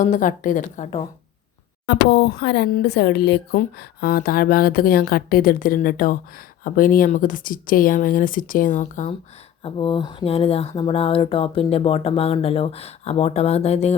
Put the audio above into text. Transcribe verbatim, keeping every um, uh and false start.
ഒന്ന് കട്ട് ചെയ്തെടുക്കാം കേട്ടോ. അപ്പോൾ ആ രണ്ട് സൈഡിലേക്കും താഴ്ഭാഗത്തേക്ക് ഞാൻ കട്ട് ചെയ്തെടുത്തിട്ടുണ്ട് കേട്ടോ. അപ്പോൾ ഇനി നമുക്കിത് സ്റ്റിച്ച് ചെയ്യാം. എങ്ങനെ സ്റ്റിച്ച് ചെയ്യാൻ നോക്കാം. അപ്പോൾ ഞാനിതാ നമ്മുടെ ആ ഒരു ടോപ്പിന്റെ ബോട്ടം ഭാഗം ഉണ്ടല്ലോ, ആ ബോട്ടം ഭാഗത്തേക്ക്.